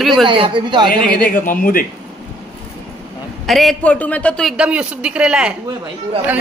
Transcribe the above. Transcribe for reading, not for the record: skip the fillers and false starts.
भी बोलते हैं। यहाँ पे भी तो ये देख, देख, मम्मू देख। अरे, एक फोटो में तो तू एकदम यूसुफ दिख रहा है। तू है भाई।